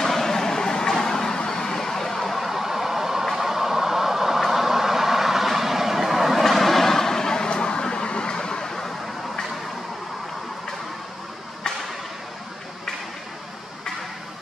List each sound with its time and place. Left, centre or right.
0.0 s a sound: centre
1.0 s vehicle: centre
2.3 s vehicle: centre